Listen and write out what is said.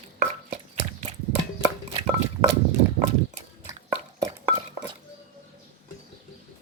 (no speech)